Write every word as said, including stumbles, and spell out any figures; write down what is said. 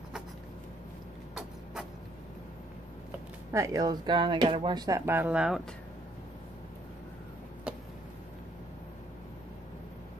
That yellow's gone. I gotta wash that bottle out.